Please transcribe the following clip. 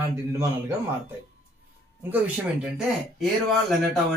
నిర్మాణాలుగా మారుతాయి. ఇంకో విషయం ఏంటంటే ఏర్వా లెనటా.